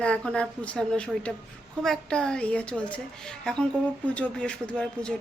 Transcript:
এখন আর পুছলাম না, শরীরটা খুব একটা ইয়ে চলছে। এখন করবো পুজো, বৃহস্পতিবার পুজো।